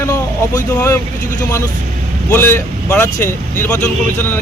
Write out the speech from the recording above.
কেন অবৈধভাবে কিছু কিছু মানুষ বলে বাড়াচ্ছে নির্বাচন কমিশনের।